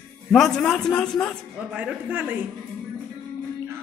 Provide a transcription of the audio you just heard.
नाच, नाच, नाच, नाच। और भाई रोटी खा ली?